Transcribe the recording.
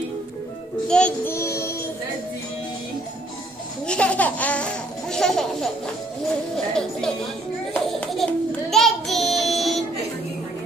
Daddy. Daddy. Daddy. Daddy.